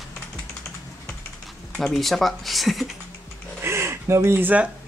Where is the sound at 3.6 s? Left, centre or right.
Right.